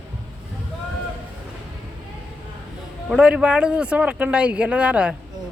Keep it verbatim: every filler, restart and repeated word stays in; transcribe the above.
ഇവിടെ ഒരുപാട് ദിവസം വർക്കുണ്ടായിരിക്കുമല്ലോ സാറേ?